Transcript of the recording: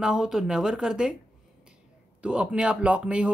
हो तो नेवर कर दे, तो अपने आप लॉक नहीं हो।